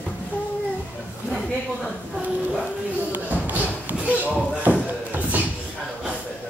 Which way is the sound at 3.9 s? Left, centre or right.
Right.